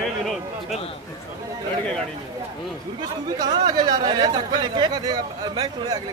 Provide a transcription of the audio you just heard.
विनोद चल बैठ गए गाड़ी में। दुर्गेश तू भी कहाँ आगे जा रहा है सबको लेके? मैं थोड़े आगे।